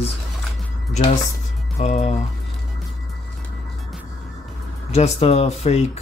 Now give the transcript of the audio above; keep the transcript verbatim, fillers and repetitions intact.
Just uh, just a fake.